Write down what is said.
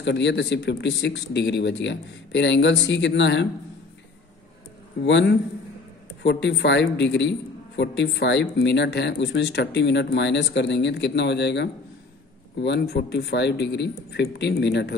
कर दिया तो सिर्फ 56 डिग्री बच गया। फिर एंगल सी कितना है, 145 डिग्री 45 मिनट है, उसमें से 30 मिनट माइनस कर देंगे तो कितना हो जाएगा, 145 डिग्री 15 मिनट हो।